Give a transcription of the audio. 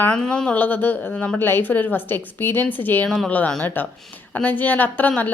കാണണമെന്നുള്ളത് അത് നമ്മുടെ ലൈഫിലൊരു first experience ചെയ്യണമെന്നുള്ളതാണ് കേട്ടോ. കാരണം വെച്ച് കഴിഞ്ഞാൽ അത്ര നല്ല.